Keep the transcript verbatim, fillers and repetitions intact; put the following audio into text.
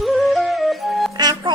आपको।